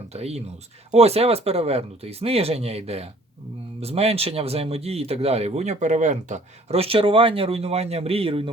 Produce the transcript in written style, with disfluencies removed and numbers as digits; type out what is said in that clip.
Інус. Ось, Евас перевернутий, зниження йде, зменшення взаємодії і так далі. Вуньо перевернута. Розчарування, руйнування мрій, руйнування.